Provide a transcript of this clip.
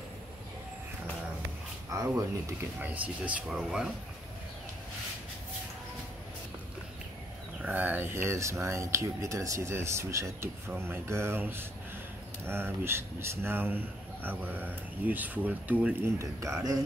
I will need to get my scissors for a while. Alright, here's my cute little scissors which I took from my girls, which is now our useful tool in the garden.